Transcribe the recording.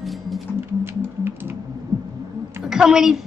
Look how many.